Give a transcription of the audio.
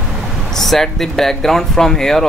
Set the background from here.